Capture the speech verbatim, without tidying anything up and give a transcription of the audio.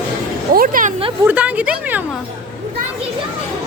Oradan mı? Buradan gidilmiyor mu? Buradan geliyor mu?